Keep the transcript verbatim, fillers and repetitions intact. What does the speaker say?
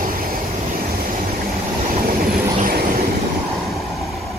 (no speech)